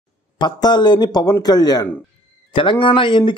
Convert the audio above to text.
పత్తా లేని పవన్ కళ్యాణ్. తెలంగాణ ఎన్నికల.